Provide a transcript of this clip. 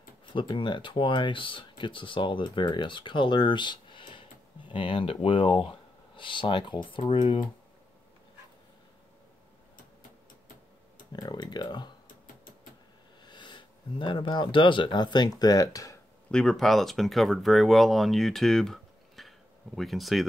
Flipping that twice gets us all the various colors, and it will cycle through. There we go. And that about does it. I think that LibrePilot's been covered very well on YouTube. We can see